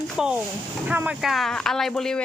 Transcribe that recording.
โป่งท่ามะกาอะไรบริเวณ